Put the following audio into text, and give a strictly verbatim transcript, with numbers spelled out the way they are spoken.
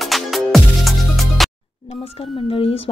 नमस्कार मंडळी.